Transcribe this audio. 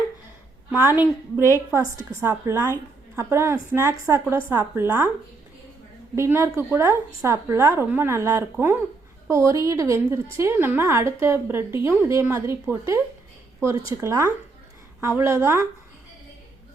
Morning பிரேக்ஃபாஸ்ட்டுக்கு சாப்பிட்லாம், அப்புறம் ஸ்நாக்ஸாக கூட சாப்பிட்லாம், டின்னருக்கு கூட சாப்பிட்லாம். ரொம்ப நல்லாயிருக்கும். இப்போ ஒரு ஈடு வெந்துருச்சு. நம்ம அடுத்த ப்ரெட்டையும் இதே மாதிரி போட்டு பொரிச்சுக்கலாம். அவ்வளோதான்.